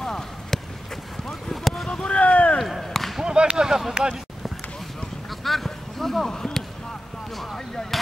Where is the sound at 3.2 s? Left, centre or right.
Right.